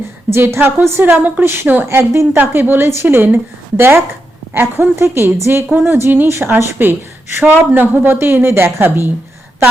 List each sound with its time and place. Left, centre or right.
0.3 s a woman's voice: right
1.2 s a woman's voice: right
7.4 s a woman's voice: right